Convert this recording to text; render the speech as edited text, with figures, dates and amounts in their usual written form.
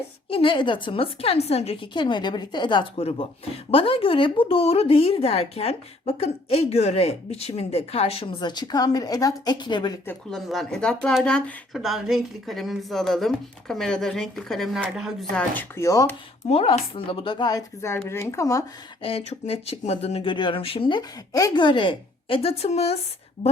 Yine edatımız kendisinden önceki kelimeyle birlikte edat grubu. Bana göre bu doğru değil derken bakın e göre biçiminde karşımıza çıkan bir edat, ekle birlikte kullanılan edatlardan. Şuradan renkli kalemimizi alalım. Kamerada renkli kalemler daha güzel çıkıyor. Mor aslında bu da gayet güzel bir renk ama çok net çıkmadığını görüyorum şimdi. E göre edatımız.